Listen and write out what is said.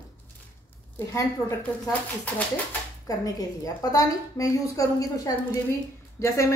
तो hand protector के साथ इस तरह से करने के लिए। पता नहीं मैं यूज़ करूँगी तो शायद मुझे भी, जैसे मैं।